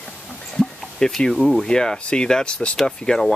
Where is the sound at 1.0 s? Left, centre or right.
Centre.